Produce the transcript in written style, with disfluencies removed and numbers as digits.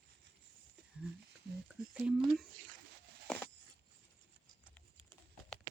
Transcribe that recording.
Так, викрутимо.